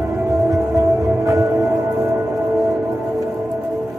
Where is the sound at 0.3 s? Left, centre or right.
Right.